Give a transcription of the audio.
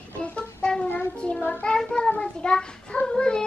계속 장난치면 산타 할아버지가 선물을.